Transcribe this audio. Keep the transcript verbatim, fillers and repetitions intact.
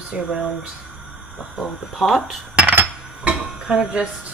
Around the whole of the pot. Kind of just